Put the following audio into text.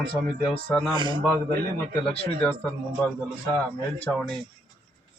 ಸ್ವಾಮಿ ದೇವಸ್ಥಾನ ಮುಂಭಾಗದಲ್ಲಿ ಮತ್ತು ಲಕ್ಷ್ಮೀ ದೇವಸ್ಥಾನ ಮುಂಭಾಗದಲ್ಲೂ ಸಹ ಮೇಲ್ಛಾವಣಿ.